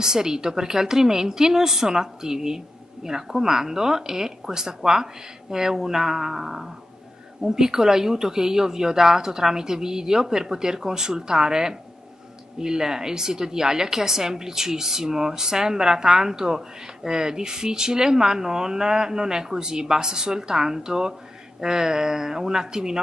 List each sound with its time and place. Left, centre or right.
0.0 s a woman's voice: centre